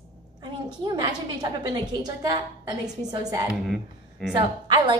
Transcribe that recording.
I mean, can you imagine being trapped up in a cage like that? That makes me so sad. So I like